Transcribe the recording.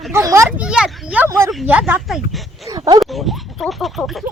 अगं मर तिया तिया मर या जात.